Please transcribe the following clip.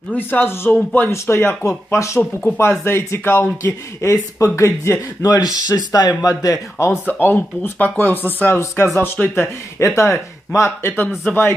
Ну и сразу же он понял, что я пошел покупать за эти колонки SPGD 06 модель. А он успокоился сразу, сказал, что это называется.